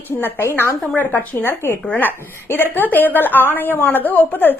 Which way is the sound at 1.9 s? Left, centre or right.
Left.